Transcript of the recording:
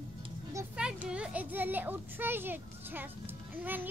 The Fedu is a little treasure chest, and when